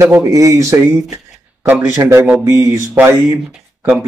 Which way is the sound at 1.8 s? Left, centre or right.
Right.